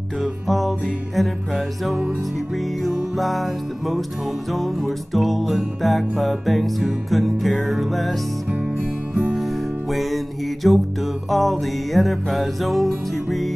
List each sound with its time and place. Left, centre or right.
0.2 s music: centre
8.5 s music: right
9.2 s music: centre